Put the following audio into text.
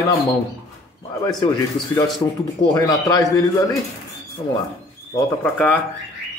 Na mão. Mas vai ser o jeito que os filhotes estão tudo correndo atrás deles ali. Vamos lá. Volta pra cá.